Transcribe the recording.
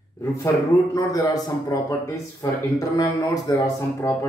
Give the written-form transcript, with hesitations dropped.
For root node there are some properties, for internal nodes there are some properties.